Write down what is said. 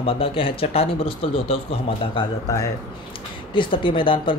Hamada क्या है? चट्टानी मरुस्थल जो होता है उसको हमादा कहा जाता है। किस तटीय मैदान पर